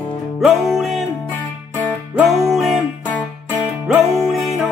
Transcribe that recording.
Rolling, rolling, rolling.